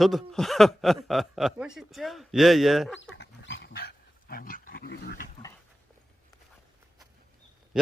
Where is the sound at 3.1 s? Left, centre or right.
Left.